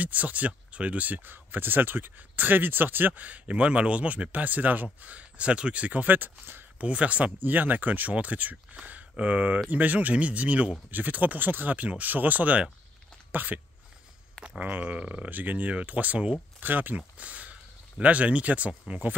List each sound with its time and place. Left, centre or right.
0.0 s speech: right
6.8 s speech: right
14.6 s speech: right